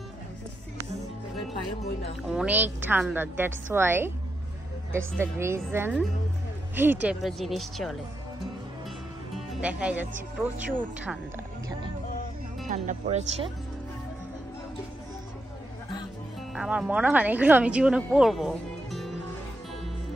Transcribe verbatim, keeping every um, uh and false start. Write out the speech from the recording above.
অনেক ঠান্ডা, that's why, that's the reason এই টাইপের জিনিস চলে। দেখাই যাচ্ছে প্রচুর ঠান্ডা, এখানে ঠান্ডা পড়েছে। আমার মনে হয় না এগুলো আমি জীবনে পরবো।